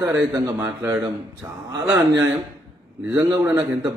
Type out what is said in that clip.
రహితంగా మాట్లాడడం చాలా అన్యాయం. నిజంగా కూడా నాకు ఎంత